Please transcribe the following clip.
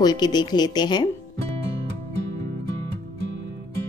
खोल के देख लेते हैं।